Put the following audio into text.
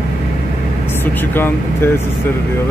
Su çıkan tesisleri diyorlar.